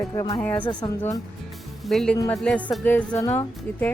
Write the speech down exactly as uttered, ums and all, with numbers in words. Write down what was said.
कार्यक्रम आहे असं समजून बिल्डिंगमधले सगळेजण इथे.